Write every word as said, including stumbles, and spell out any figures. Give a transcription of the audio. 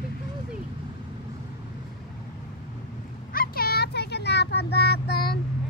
Be cozy. Okay, I'll take a nap on that then.